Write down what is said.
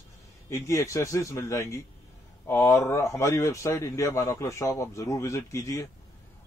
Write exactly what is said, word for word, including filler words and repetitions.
इनकी एक्सेसरीज मिल जाएंगी। और हमारी website India binocular shop आप ज़रूर विजिट कीजिए।